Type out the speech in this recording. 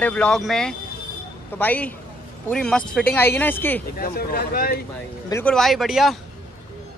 Vlog में। तो भाई पूरी मस्त फिटिंग आएगी ना इसकी? एकदम। बिल्कुल भाई बढ़िया।